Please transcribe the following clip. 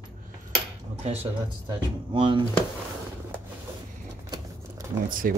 Okay, so that's attachment one. Let's see.